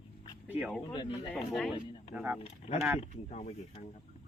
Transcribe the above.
เขียวสมบูรณ์นะครับ แล้วฉีดกิ่งทองไปกี่ครั้งครับ?